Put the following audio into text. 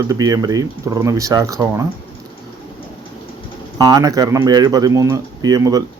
PM വരെയും തുടർന്ന് വിശാഖമാണ്. ആനകരണം 7:13 PM മുതൽ.